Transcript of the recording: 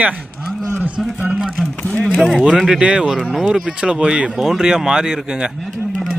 உருண்டுட்டே ஒரு 100 பிச்சில் போய் பவுண்டரியாக மாறி இருக்குங்க.